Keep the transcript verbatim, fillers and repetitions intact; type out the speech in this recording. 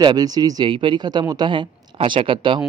Rebel series यहीं पर ही ख़त्म होता है। आशा करता हूँ।